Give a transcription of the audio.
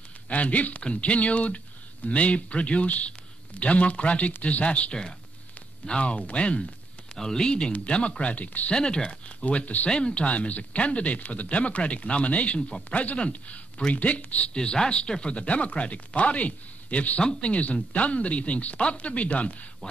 and if continued, may produce democratic disaster. Now, when a leading Democratic senator, who at the same time is a candidate for the Democratic nomination for president, predicts disaster for the Democratic Party if something isn't done that he thinks ought to be done, why,